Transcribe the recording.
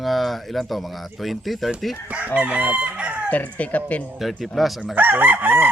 Mga ilan to? Mga 20, 30? Oh, mga 30 kapin. 30 plus ang naka-cord ngayon.